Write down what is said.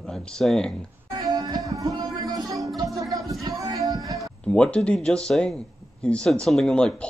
I'm saying. What did he just say? He said something like